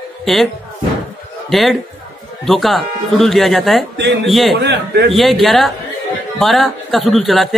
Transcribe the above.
1, 1.5, 2 का शेड्यूल दिया जाता है। ये 11, 12 का शेड्यूल चलाते।